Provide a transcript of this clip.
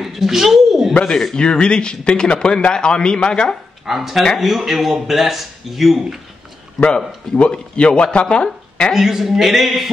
Brother, you're really thinking of putting that on me, my guy? I'm telling you, it will bless you. Bro, what, yo, what tap on? Eh? It ain't.